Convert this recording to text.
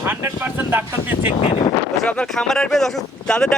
100% doctor দিয়ে check দিয়ে নেবে। দর্শক আপনার খামার আসবে, দর্শক তাদের।